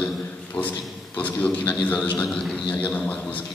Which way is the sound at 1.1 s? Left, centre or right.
Left.